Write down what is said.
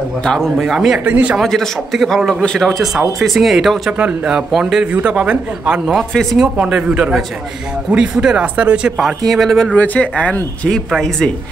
দারুণ ভাই। আমি একটা জিনিস আমার যেটা সব থেকে ভালো লাগলো সেটা হচ্ছে সাউথ ফেসিংয়ে এটা হচ্ছে আপনার পন্ডের ভিউটা পাবেন, আর নর্থ ফেসিংয়েও পন্ডের ভিউটা রয়েছে। 20 ফুটের রাস্তা রয়েছে, পার্কিং অ্যাভেলেবেল রয়েছে, অ্যান্ড যেই প্রাইসে।